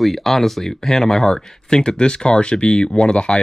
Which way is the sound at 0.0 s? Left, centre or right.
Centre.